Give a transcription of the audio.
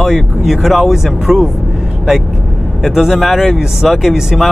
You could always improve. Like, it doesn't matter if you suck. If you see my